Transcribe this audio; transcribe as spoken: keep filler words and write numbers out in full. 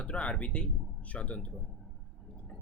আরবিতেই স্বতন্ত্র।